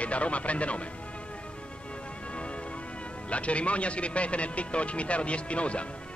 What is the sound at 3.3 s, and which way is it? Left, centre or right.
Speech, left.